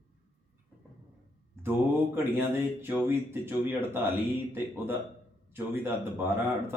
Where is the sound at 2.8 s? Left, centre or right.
Centre.